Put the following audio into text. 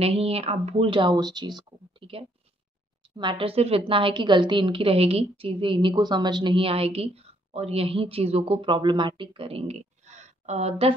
नहीं है, आप भूल जाओ उस चीज़ को, ठीक है। मैटर सिर्फ इतना है कि गलती इनकी रहेगी, चीज़ें इन्हीं को समझ नहीं आएगी और यही चीज़ों को प्रॉब्लमेटिक करेंगे। 10।